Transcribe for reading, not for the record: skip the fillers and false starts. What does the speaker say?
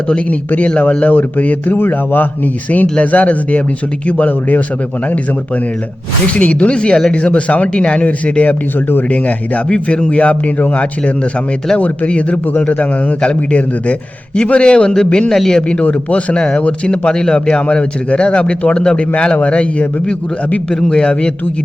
Catholic இன்னைக்கு பெரிய லெவலில் ஒரு பெரிய திருவிழாவா இன்னைக்கு செயின்ட் லசாரஸ் டே அப்படின்னு சொல்லிட்டு கியூபாவில் ஒரு டேவை செலிப்ரேட் பண்ணாங்க டிசம்பர் 17. நெக்ஸ்ட் இன்னைக்கு துனிசியாவில் டிசம்பர் 17 ஆனிவர்சரி டே அப்படின்னு சொல்லிட்டு ஒரு டேங்க. இது அபீப் ஃபெருங்குயா அப்படின்றவங்க ஆட்சியில் இருந்த சமயத்தில் ஒரு பெரிய எதிர்ப்புகள்ன்றது அங்கங்கே கிளம்பிக்கிட்டே இருந்தது. இவரே வந்து பென் அலி அப்படின்ற ஒரு பர்சனை ஒரு சின்ன பதவியில் அப்படியே அமர வச்சிருக்காரு. அதை அப்படியே தொடர்ந்து அப்படியே மேலே வர அபீப் பெருங்குயாவே தூக்கி.